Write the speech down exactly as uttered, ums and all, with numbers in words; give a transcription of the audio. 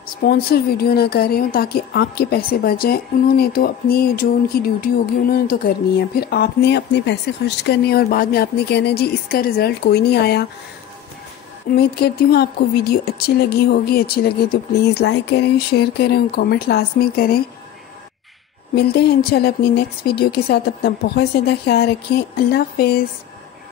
Sponsor video ना कर रहे हो ताकि आपके पैसे बच जाएँ। उन्होंने तो अपनी जो उनकी ड्यूटी होगी उन्होंने तो करनी है, फिर आपने अपने पैसे खर्च करने हैं और बाद में आपने कहना है जी इसका रिज़ल्ट कोई नहीं आया। उम्मीद करती हूँ आपको वीडियो अच्छी लगी होगी। अच्छी लगी तो प्लीज़ लाइक करें, शेयर करें और कमेंट लाजमी करें। मिलते हैं इंशाल्लाह अपनी नेक्स्ट वीडियो के साथ। अपना बहुत ज़्यादा ख्याल रखें। अल्लाह हाफिज़।